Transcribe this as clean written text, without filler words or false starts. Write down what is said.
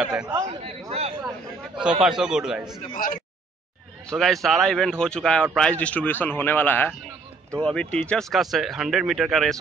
So far so good guys. So guys सारा event हो चुका है और प्राइज डिस्ट्रीब्यूशन होने वाला है। तो अभी टीचर्स का 100 मीटर का रेस।